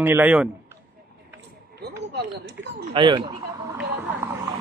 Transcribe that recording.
Nila yon. Ayun.